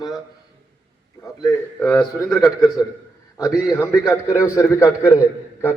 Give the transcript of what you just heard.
आपले सुरेंद्र काटकर सर, अभी हम भी काटकर है और सर भी काटकर है.